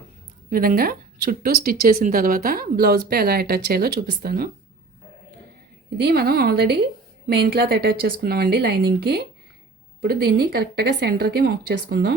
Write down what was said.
ఈ విధంగా చుట్టూ స్టిచ్ చేసిన తర్వాత బ్లౌజ్పై ఎలా అటాచ్ చేయాలో చూపిస్తాను. ఇది మనం already main cloth attach చేసుకున్నామండి లైనింగ్కి. ఇప్పుడు దీన్ని కరెక్ట్గా సెంటర్కి మార్క్ చేసుకుందాం.